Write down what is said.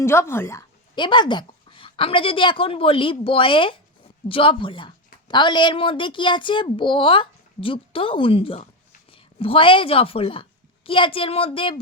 ফলা। এবার দেখো, আমরা যদি এখন বলি বয়ে জ ফলা, তাহলে এর মধ্যে কি আছে? ব যুক্ত উঞ্জ। ভয়ে জফলা কি আছে এর মধ্যে?